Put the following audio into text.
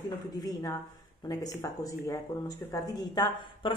Più divina, non è che si fa così, con uno schioccar di dita, però.